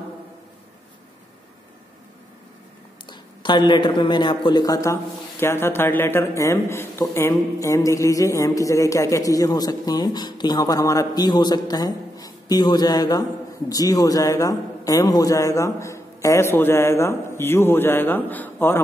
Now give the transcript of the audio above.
Third letter पे मैंने आपको लिखा था, क्या था third letter M, तो एम देख लीजिए, एम की जगह क्या क्या चीजें हो सकती हैं। तो यहाँ पर हमारा पी हो सकता है, पी हो जाएगा, जी हो जाएगा, एम हो जाएगा, एस हो जाएगा, यू हो जाएगा और।